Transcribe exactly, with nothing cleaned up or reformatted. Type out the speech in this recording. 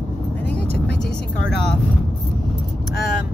I think I took my tasting card off. Um,